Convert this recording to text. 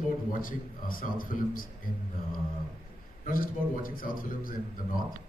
About watching South films in, not just about watching South films in the North.